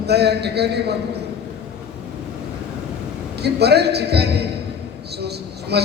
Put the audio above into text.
या ठिकाणी मांडतो की बऱ्याच ठिकाणी.